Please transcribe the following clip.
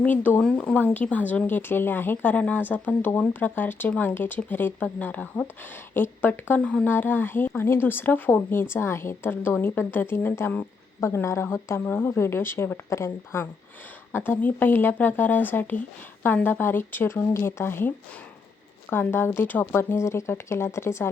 मी दोन वांगी भाजून घेतलेले आहे, कारण आज आपण दोन प्रकारचे वांग्याचे भरीत बघणार आहोत. एक पटकन होणारं आहे आणि दुसरं फोडणीचं आहे. तर दोन्ही पद्धतीने त्या बघणार आहोत, त्यामुळं व्हिडिओ शेवटपर्यंत पहा. आता मी पहिल्या प्रकारासाठी कांदा बारीक चिरून घेत आहे. कांदा अगदी चॉपरने जरी कट केला तरी चालेल.